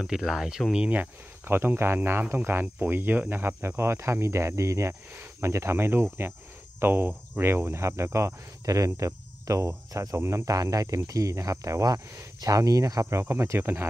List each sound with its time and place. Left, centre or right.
0.0 s speech: centre
1.4 s speech: right
8.6 s speech: right
10.1 s speech: right
10.4 s speech: right